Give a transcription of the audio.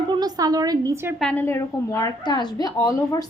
সম্পূর্ণ সালোয়ারের নিচের প্যানেলে এরকম ওয়ার্কটা আসবে, অল ওভার।